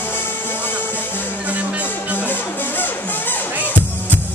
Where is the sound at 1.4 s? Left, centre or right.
Right.